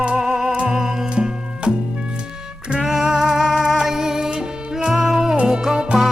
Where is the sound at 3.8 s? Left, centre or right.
Centre.